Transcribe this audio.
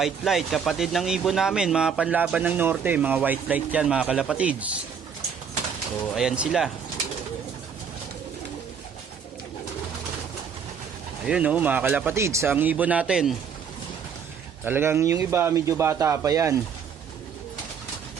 White light, kapatid ng ibon namin, mga panlaban ng norte, mga white light yan, mga kalapatids. So, ayan sila. Ayun oh, mga kalapatids, ang ibon natin. Talagang yung iba, medyo bata pa yan.